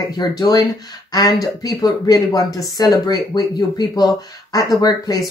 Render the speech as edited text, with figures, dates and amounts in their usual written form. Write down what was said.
You're doing, and people really want to celebrate with you. People at the workplace.